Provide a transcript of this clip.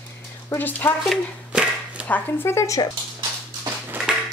We're just packing for their trip.